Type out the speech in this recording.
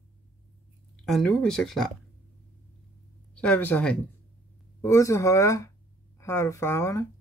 Og nu er vi så klar. Så er vi så herinde. Ude til højre har du farverne.